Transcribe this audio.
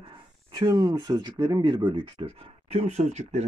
Tüm sözcüklerin 1 bölü 3'tür. Tüm sözcüklerin